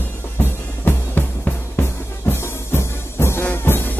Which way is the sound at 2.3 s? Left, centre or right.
Left.